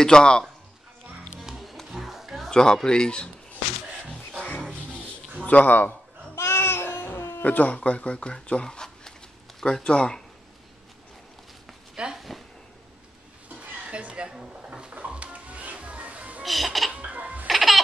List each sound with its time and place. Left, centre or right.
0.0 s speech: centre
1.4 s music: centre
2.5 s speech: centre
5.4 s a man's voice: left
6.3 s baby cry: left
7.4 s speech: left
12.2 s a sound: centre
13.8 s a sound: right
14.3 s drawer open or close: centre
15.0 s music: right
16.4 s music: centre
16.9 s music: right
17.5 s baby laughter: centre